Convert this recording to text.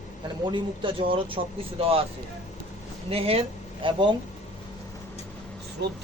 এখানে মণিমুক্তা জহরত সব কিছু দেওয়া আছে। স্নেহের এবং শ্রদ্ধা।